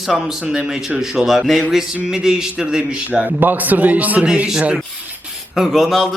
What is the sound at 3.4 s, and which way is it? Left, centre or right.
Speech, right.